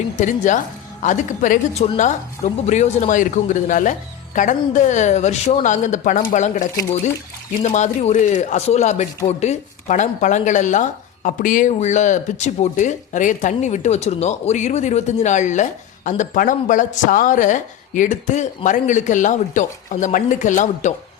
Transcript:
தெரிஞ்சால் அதுக்கு பிறகு சொன்னால் ரொம்ப பிரயோஜனமாக இருக்குங்கிறதுனால கடந்த வருஷம் நாங்கள் இந்த பனம் பழம் கிடக்கும்போது இந்த மாதிரி ஒரு அசோலா பெட் போட்டு பழங்களெல்லாம் அப்படியே உள்ள பிச்சு போட்டு நிறைய தண்ணி விட்டு வச்சுருந்தோம். ஒரு 20-25 நாளில் அந்த பனம்பழ சாறை எடுத்து மரங்களுக்கெல்லாம் விட்டோம், அந்த மண்ணுக்கெல்லாம் விட்டோம்.